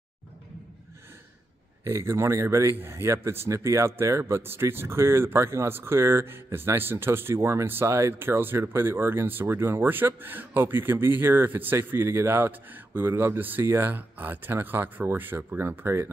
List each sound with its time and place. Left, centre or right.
1.9 s speech: right